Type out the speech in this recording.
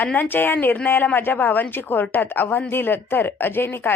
अण्णांच्या या निर्णयाला माझ्या भावांची कोर्टात आव्हान दिलं तर अजय निकाळजे.